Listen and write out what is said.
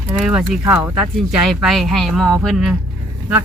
ก็เลยว่าสิเข้าตัดสินใจไปให้หมอเพิ่นรัก